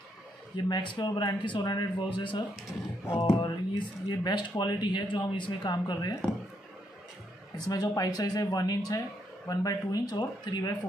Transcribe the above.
ये max pure brand की solenoid valves है सर, और ये बेस्ट क्वालिटी है जो हम इसमें काम कर रहे हैं। इसमें जो पाइप साइज़ है 1 इंच है, 1/2 इंच और 3/4।